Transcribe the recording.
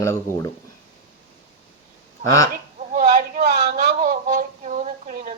കൂടും. ആ. അരി വാങ്ങാൻ പോയി ക്യൂ നിക്കണീനു.